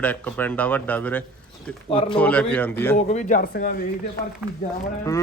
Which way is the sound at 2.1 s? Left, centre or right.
Centre.